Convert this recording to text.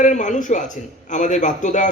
মানুষও আছেন, আমাদের বাত্তদা।